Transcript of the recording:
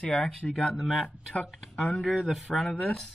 See, I actually got the mat tucked under the front of this.